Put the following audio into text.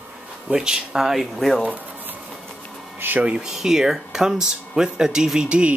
which I will show you here, comes with a DVD.